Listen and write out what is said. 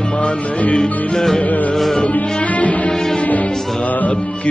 عن عيني ليالي، ساعة أبكي.